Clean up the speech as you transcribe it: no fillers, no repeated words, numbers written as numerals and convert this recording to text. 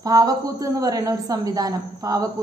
പാവക്കൂത്ത് എന്ന് പറയുന്ന ഒരു സംവിധാനം.